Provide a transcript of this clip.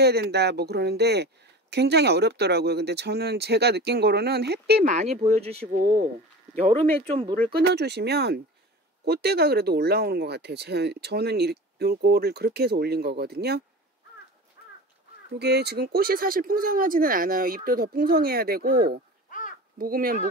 해야 된다 뭐 그러는데 굉장히 어렵더라고요. 근데 저는 제가 느낀 거로는 햇빛 많이 보여주시고 여름에 좀 물을 끊어주시면 꽃대가 그래도 올라오는 것 같아요. 저는 요거를 그렇게 해서 올린 거거든요. 이게 지금 꽃이 사실 풍성하지는 않아요. 잎도 더 풍성해야 되고 묵으면.